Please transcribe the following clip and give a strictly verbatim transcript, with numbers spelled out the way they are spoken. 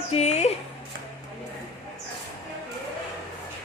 Di.